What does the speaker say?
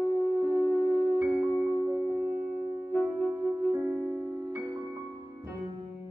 (no speech)